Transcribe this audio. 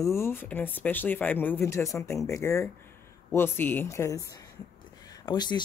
Move, and especially if I move into something bigger, we'll see, because I wish these